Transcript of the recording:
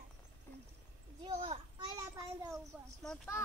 જો ઓલા પાંદડા ઉપર. પપ્પા.